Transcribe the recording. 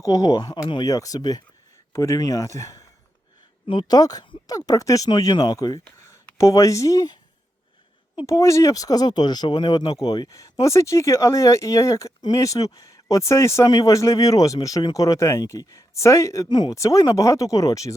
Кого? А ну, як собі порівняти? Ну так практично однакові. По вазі. Ну, по вазі я б сказав теж, що вони однакові. Ну, це тільки, але я як мислю, оцей самий важливий розмір, що він коротенький. Цей, ну, цей набагато коротший.